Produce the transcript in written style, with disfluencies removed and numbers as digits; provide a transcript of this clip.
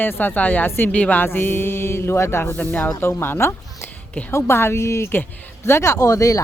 စစရအဆင်ပြေပါစေ။ လိုအပ်တာဟူသမျှကိုသုံးပါနော်။ ကဲ ဟုတ်ပါပြီ။ ကဲ ပါးစပ်ကအော်သေးလား။